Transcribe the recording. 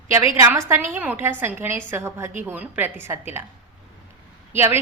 यावेळी ग्रामस्थांनीही मोठ्या संख्येने सहभागी होऊन प्रतिसाद दिला. यावेळी.